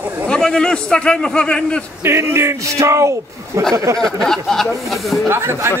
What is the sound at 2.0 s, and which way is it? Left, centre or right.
A man's voice, right.